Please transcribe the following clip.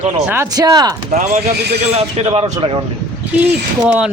আচ্ছা। ধামাকা দিতে গেলে আজকে এটা 1200 টাকা অনলি। কি কন?